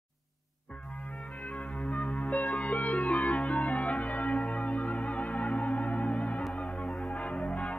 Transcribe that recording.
(no speech)